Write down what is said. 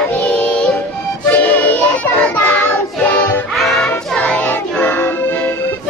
Či je to davček a čo je v ňom?